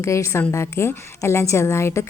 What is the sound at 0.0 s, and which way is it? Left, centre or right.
A woman's voice, left.